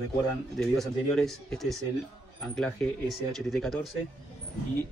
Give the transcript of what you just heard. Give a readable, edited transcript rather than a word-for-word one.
Recuerdan de videos anteriores, este es el anclaje SHTT14 y